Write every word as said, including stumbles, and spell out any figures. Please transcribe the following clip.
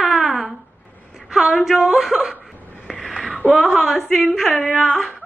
啊，杭州，我好心疼呀。